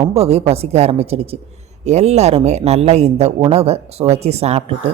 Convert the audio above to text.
ரொம்பவே பசிக்க ஆரம்பிச்சிடுச்சு. எல்லாருமே நல்லா இந்த உணவை சுவைச்சி சாப்பிட்டுட்டு.